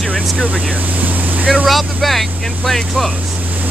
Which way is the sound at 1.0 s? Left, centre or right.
Right.